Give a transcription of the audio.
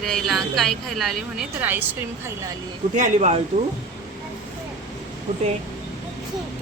काय खायला आली म्हणे, तर आईस्क्रीम खायला आली. कुठे आली बाळ तू? कुठे?